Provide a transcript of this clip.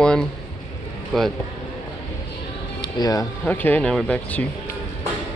One, but yeah, okay, now we're back to.